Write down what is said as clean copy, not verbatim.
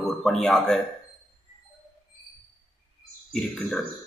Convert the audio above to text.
ஒரு பணியாக இருக்கின்றது.